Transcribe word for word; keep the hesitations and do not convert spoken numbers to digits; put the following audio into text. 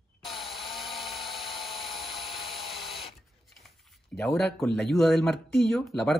Y ahora, con la ayuda del martillo, la parte